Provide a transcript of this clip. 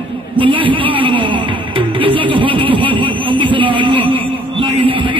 Wallahi ba a rabawa. In za ka faɗi, ka faɗi, an musu addu'a. La ilaha.